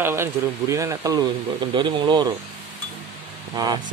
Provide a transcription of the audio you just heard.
Jero mburine nek telu, mbok kendori mung loro. Nah.